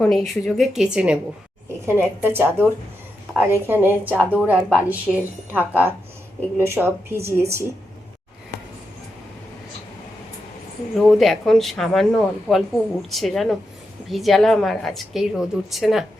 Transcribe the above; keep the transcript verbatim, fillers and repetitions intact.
এখন এই সুযোগে কেচে নেব। এখানে একটা চাদর, আর এখানে চাদর আর বালিশের ঢাকা, এগুলো সব ভিজিয়েছি। রোদ এখন সামান্য অল্প অল্প উঠছে জানো, ভিজালাম আর আজকেই রোদ উঠছে না।